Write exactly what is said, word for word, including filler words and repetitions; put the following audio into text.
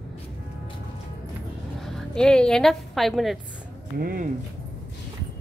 A enough five minutes. Hmm.